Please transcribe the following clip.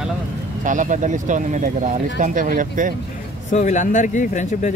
చాలా పెద్ద లిస్ట్ ఉంది మీ దగ్గర. ఆ లిస్ట్ అంతా ఇప్పుడు చెప్తే. సో వీళ్ళందరికీ ఫ్రెండ్షిప్ డే.